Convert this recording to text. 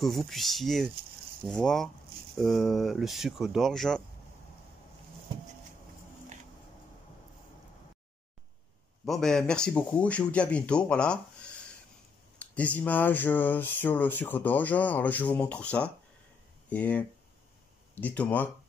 Que vous puissiez voir le sucre d'orge. Bon ben merci beaucoup, je vous dis à bientôt, voilà. Des images sur le sucre d'orge, alors je vous montre ça. Et dites-moi.